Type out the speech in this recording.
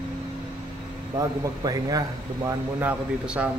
Bago magpahinga, dumaan muna ako dito sa